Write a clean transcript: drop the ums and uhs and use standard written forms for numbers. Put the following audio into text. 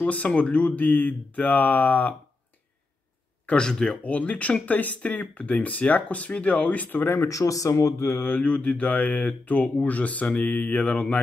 Čuo sam od ljudi da kažu da je odličan taj strip, da im se jako svideo, a u isto vreme čuo sam od ljudi da je to užasan i jedan od